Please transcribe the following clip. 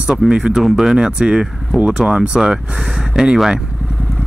Stopping me from doing burnouts here all the time. So anyway,